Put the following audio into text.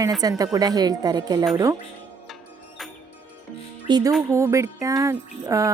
ಮೆಣಸಂತ ಕೂಡ ಹೇಳ್ತಾರೆ ಕೆಲವರು. ಇದು ಹೂ ಬಿಡ್ತಾ.